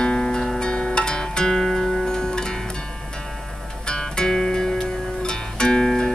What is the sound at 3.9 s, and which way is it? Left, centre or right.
Music, centre.